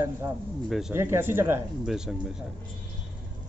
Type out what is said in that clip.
साहब। बेशक। ये एक ऐसी जगह है। बेशक बेशक।